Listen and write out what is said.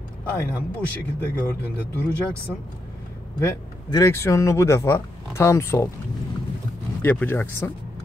Aynen bu şekilde gördüğünde duracaksın ve direksiyonunu bu defa tam sol yapacaksın.